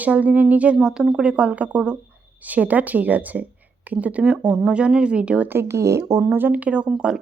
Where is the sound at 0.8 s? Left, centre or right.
Centre.